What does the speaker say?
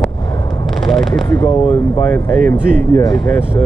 Like if you go and buy an AMG, it has